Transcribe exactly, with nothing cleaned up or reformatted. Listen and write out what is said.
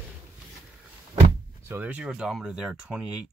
So there's your odometer there, twenty-eight.